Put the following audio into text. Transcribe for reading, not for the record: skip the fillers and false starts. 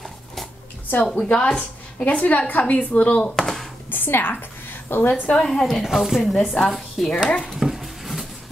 So I guess we got Cubby's little snack, but let's go ahead and open this up here.